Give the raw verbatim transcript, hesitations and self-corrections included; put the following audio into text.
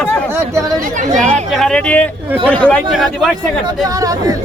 টাকা রেডি, ভাই টাকা দিব, এক সেকেন্ড।